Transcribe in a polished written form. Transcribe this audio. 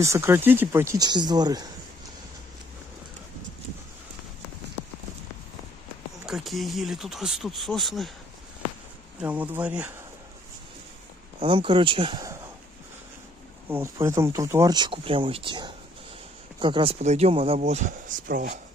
Сократить и пойти через дворы. Какие ели тут растут, сосны. Прямо во дворе. А нам, короче, вот по этому тротуарчику прямо идти. Как раз подойдем, она будет справа.